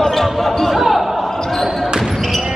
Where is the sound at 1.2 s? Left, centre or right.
Left.